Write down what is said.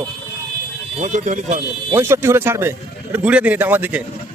65 হলে ছাড়বে। 65 হলে ছাড়বে। একটু ঘুরিয়ে দিন এটা আমার দিকে।